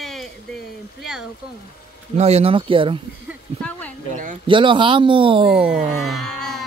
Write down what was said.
De empleados, ¿cómo? No, yo no los quiero. Está bueno. Yo los amo.